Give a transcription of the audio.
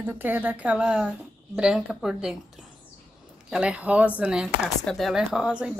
Do que daquela branca por dentro. Ela é rosa, né? A casca dela é rosa e